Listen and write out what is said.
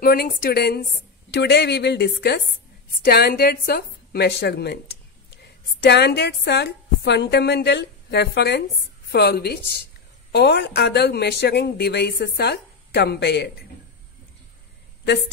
Morning students. Today we will discuss standards of measurement. Standards are fundamental reference for which all other measuring devices are compared. The